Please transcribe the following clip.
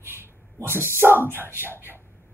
我是上蹿下跳。